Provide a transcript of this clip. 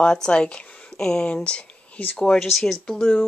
It's like, and he's gorgeous. He has blue.